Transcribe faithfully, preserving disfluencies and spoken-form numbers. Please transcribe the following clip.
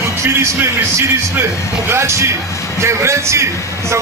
Готвили сме, месили сме, богачи, гевреци.